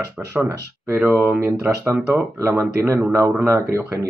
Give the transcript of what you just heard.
Personas, pero mientras tanto la mantiene en una urna criogenizada.